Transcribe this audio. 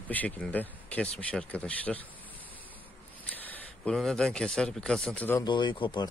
Bu şekilde kesmiş arkadaşlar. Bunu neden keser? Bir kasıntıdan dolayı kopar.